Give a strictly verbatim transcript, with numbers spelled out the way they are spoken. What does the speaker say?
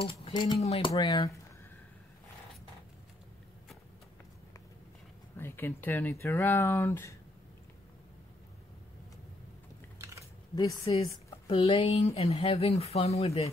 Cleaning my brayer. I can turn it around. This is playing and having fun with it.